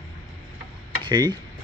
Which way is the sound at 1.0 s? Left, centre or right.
Centre.